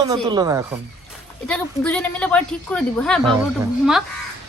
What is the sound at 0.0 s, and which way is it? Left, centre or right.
Speech, centre.